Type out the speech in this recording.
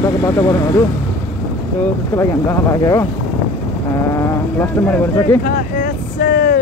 वातावरणहरू। सो त्यसको लागि हामी जान लाग्यो हो। लास्ट टाइम मैले भनिसकेँ।